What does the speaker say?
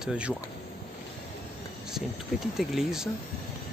Juin. C'est une toute petite église.